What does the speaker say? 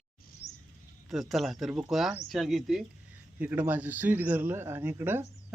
तर चला तर बघूया, चहा घेते. इकडं माझं स्वीट घरलं आणि इकडं.